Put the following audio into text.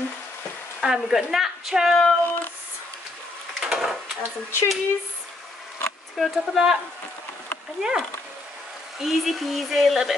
And we've got nachos and some cheese to go on top of that. And yeah, easy peasy, a little bit.